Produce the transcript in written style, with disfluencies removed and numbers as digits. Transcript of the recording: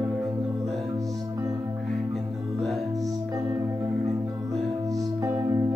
In the last part, in the last part, in the last part.